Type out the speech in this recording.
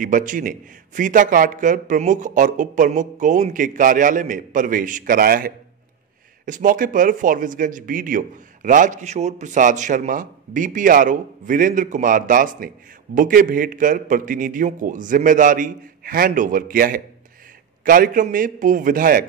बच्ची ने फीता काटकर प्रमुख और उप प्रमुख को उनके कार्यालय में प्रवेश कराया है। इस मौके पर फॉरबिसगंज बीडीओ राजकिशोर प्रसाद शर्मा, बीपीआरओ वीरेंद्र कुमार दास ने बुके भेंट कर प्रतिनिधियों को जिम्मेदारी हैंडओवर किया है। कार्यक्रम में पूर्व विधायक